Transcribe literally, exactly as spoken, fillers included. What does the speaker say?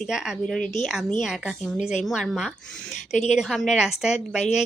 আবিরও ready, আমি আর কাকিমুনি যাইমু আর মা। তো এদিকে দেখো আমরা রাস্তায় বাইরে।